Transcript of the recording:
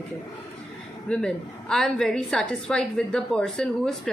Women, I am very satisfied with the person who is